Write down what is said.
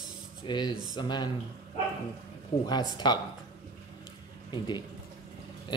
Is a man who has talent, indeed.